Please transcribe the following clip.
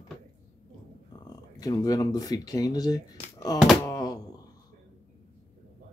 Can Venom defeat Kane today? Oh.